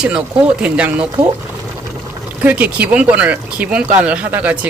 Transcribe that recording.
넣고 된장 넣고 그렇게 기본간을 하다가.